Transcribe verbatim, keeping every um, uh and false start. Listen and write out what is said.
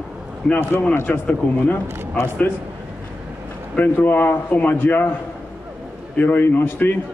Ne aflăm în această comună astăzi pentru a omagia eroii noștri.